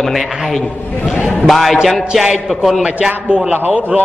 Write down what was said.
ម្នាក់ឯង។ បើអញ្ចឹងចែកប្រគុណម្ចាស់បួសរហូត។